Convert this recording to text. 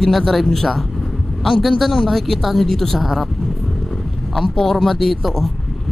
Dinadrive nyo siya, ang ganda ng nakikita nyo dito sa harap. Ang forma dito, oh.